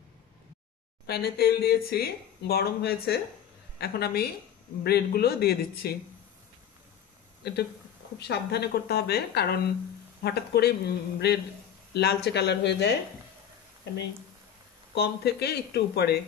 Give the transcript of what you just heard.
প্যানে তেল দিয়েছি, গরম হয়েছে। এখন আমি ব্রেডগুলো দিয়ে দিচ্ছি। এটা খুব সাবধানে করতে হবে, কারণ হঠাৎ করে ব্রেড লালচে কালার হয়ে যায়। আমি কম থেকে একটু উপরে।